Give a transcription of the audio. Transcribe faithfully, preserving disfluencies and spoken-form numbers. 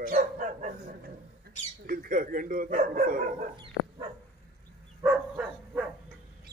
ಇದಕ್ಕೆ ಗಂಡು ಅಂತ ಕೊಡ್ತಾವ್ರೆ.